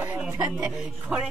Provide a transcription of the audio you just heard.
だってこれ。